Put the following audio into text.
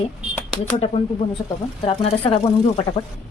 म्हणजे छोटा पण बनवू शकतो आपण. तर आपण आता सगळा बनवून घेऊ पटापट.